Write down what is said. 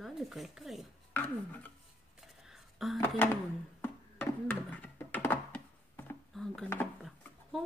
Ano kay tayo? Ah, ganun. Ano ba? Ah, ganun pa.